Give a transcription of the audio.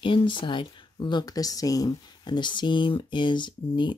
inside look the same, and the seam is neat.